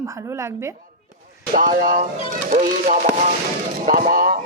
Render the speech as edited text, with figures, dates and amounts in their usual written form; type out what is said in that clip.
ভালো লাগবে। ওই নমঃ নমঃ।